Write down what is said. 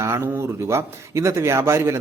400 രൂപ. ഇന്നത്തെ വ്യാപാരി വില.